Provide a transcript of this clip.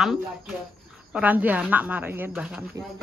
Ora ndek anak marang Mbah Sam ki.